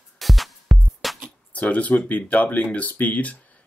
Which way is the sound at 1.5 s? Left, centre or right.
Left.